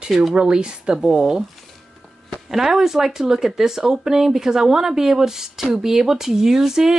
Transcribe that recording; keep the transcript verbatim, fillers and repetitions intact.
to release the bowl. And I always like to look at this opening because I want to be able to be able to use it.